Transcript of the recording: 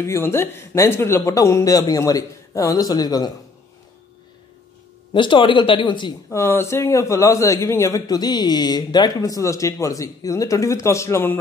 Review வந்து ninth ஷெட்யூலில் போட்டால் உண்டு அப்படிங்கிற மாதிரி வந்து சொல்லியிருக்காங்க. Next Article 31C, saving of laws giving effect to the directive principle of state policy. இது வந்து 25th Constitution.